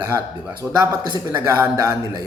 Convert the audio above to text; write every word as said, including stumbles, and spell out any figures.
Lahat, di ba? So dapat kasi pinaghahandaan nila.